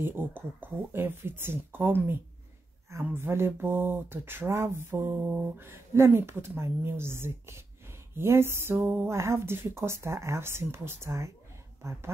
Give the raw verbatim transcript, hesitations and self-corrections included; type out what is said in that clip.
Okuku, everything. Call me. I'm available to travel. Let me put my music. Yes, so I have difficult style, I have simple style. Bye bye.